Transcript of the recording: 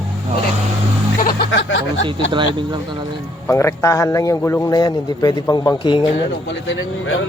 Pang city driving lang talaga yan. Pangrektahan lang yung gulong na yan, hindi pwede pang bangkingan yan. Palitan ng.